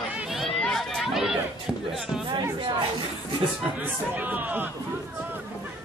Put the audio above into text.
Now we got two less defenders because they're on the side of the field. So.